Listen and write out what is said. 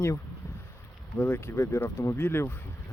Великий вибір автомобілів.